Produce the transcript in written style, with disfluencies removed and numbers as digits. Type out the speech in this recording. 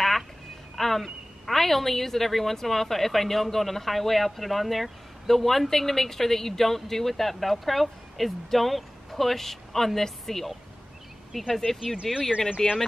Back. I only use it every once in a while. If I know I'm going on the highway, I'll put it on there. The one thing to make sure that you don't do with that Velcro is don't push on this seal, because if you do, you're going to damage.